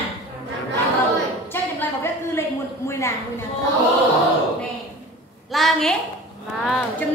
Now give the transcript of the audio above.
500 ចឹងចម្លើយរបស់វាគឺលេខ1ណាមួយណាត្រូវនេះឡើងទេ ឡើង។